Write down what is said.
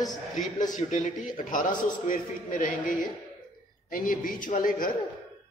3+ utility, 1800 square feet में रहेंगे ये। एंड ये बीच वाले घर।